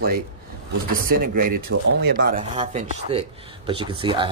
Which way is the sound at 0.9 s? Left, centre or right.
Right.